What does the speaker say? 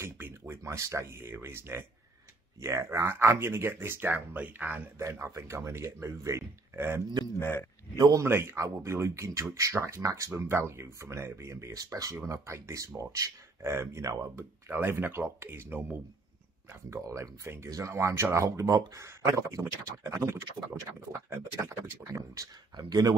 Keeping with my stay here, isn't it? Yeah, right, I'm going to get this down, mate, and then I think I'm going to get moving. Normally, I will be looking to extract maximum value from an Airbnb, especially when I've paid this much. You know, but 11 o'clock is normal. I haven't got 11 fingers. I don't know why I'm trying to hold them up. I'm going to